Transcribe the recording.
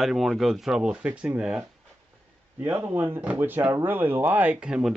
I didn't want to go to the trouble of fixing that. The other one, which I really like and would